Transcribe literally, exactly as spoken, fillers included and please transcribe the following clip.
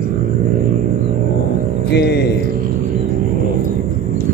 Oke.